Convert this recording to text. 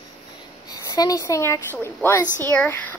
If anything actually was here,